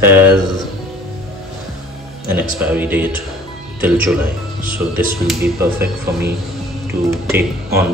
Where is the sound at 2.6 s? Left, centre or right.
Centre.